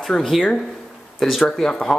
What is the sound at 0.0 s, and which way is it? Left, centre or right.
A man's voice, centre.